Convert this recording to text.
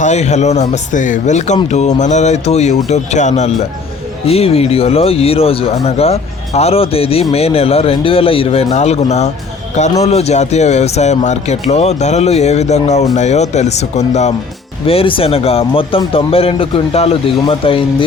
Hi, hello, నమస్తే. Welcome to మన రైతు యూట్యూబ్ ఛానల్. ఈ వీడియోలో ఈరోజు అనగా 6వ తేదీ మే నెల 2024న కర్నూలు జాతీయ వ్యవసాయ మార్కెట్లో ధరలు ఏ విధంగా ఉన్నాయో తెలుసుకుందాం. వేరుశెనగ మొత్తం 92 క్వింటాలు దిగుమతి అయింది.